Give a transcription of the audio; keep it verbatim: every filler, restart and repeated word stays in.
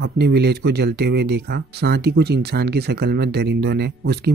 अपने विलेज को जलते हुए देखा। साथ ही कुछ इंसान की शक्ल में दरिंदों ने उसकी।